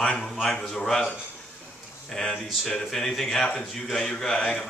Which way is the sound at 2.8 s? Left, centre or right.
Centre.